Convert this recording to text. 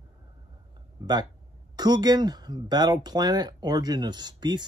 Bakugan Battle Planet Origin of Species.